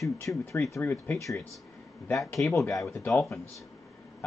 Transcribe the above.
2233 with the Patriots. That Cable Guy with the Dolphins.